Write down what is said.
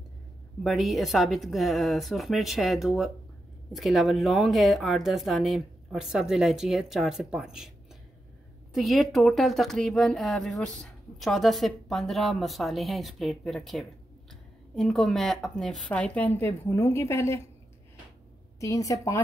बड़ी साबित सुर्ख मिर्च है 2, इसके अलावा लौंग है 8-10 दाने और सब्ज़ इलायची है 4 से 5। तो ये टोटल तकरीबन व्यूअर्स 14 से 15 मसाले हैं इस प्लेट पे रखे हुए। इनको मैं अपने फ्राई पैन पे भूनूंगी पहले 3 से 5।